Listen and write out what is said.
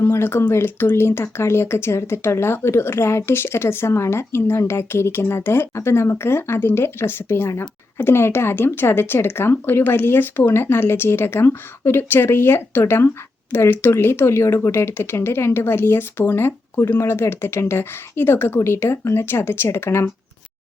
മുളകും വെളുത്തുള്ളിയും തക്കാളിയൊക്കെ ചേർത്തിട്ടുള്ള ഒരു റാഡിഷ് രസമാണ് ഇന്ന് ഉണ്ടാക്കിയിരിക്കുന്നത്. അപ്പോൾ നമുക്ക് അതിന്റെ റെസിപ്പി കാണാം. അതിനായിട്ട് ആദ്യം ചതച്ചെടുക്കാം. ഒരു വലിയ സ്പൂണ് നല്ല ജീരകം, ഒരു ചെറിയ തുടം വെളുത്തുള്ളി തൊലിയോട് കൂടെ എടുത്തിട്ടുണ്ട്. 2 വലിയ സ്പൂണ് കുരുമുളക് എടുത്തിട്ടുണ്ട്. ഇതൊക്കെ കൂടിയിട്ട് ഒന്ന് ചതച്ചെടുക്കണം.